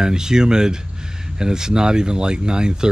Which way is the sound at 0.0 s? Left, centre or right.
Centre.